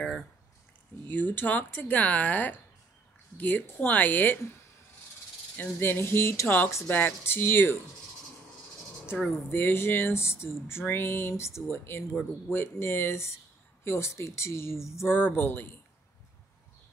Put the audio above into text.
You talk to God, get quiet, and then he talks back to you through visions, through dreams, through an inward witness. He'll speak to you verbally.